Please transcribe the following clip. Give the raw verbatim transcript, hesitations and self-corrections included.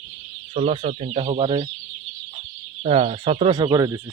ষোলোশো, তিনটা হোবারে সতেরোশো করে দিছি।